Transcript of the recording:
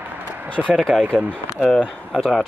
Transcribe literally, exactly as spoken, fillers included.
Als we verder kijken, uh, uiteraard.